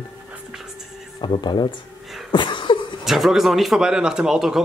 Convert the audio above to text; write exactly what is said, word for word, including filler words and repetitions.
Was nicht lustig ist. Aber ballert's? Der Vlog ist noch nicht vorbei, denn nach dem Outro kommt